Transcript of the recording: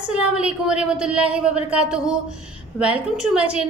अस्सलाम वालेकुम वरहमतुल्लाहि वबरकातुहू। Welcome to my channel.